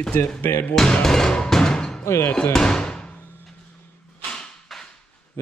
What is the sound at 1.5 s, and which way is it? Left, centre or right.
Music, left.